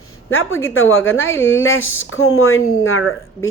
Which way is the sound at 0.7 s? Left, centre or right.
Left.